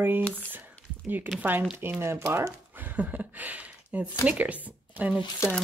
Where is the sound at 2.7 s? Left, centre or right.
Right.